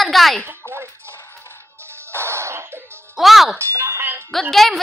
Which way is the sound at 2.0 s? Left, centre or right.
Right.